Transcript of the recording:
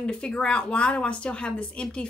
To figure out why do I still have this empty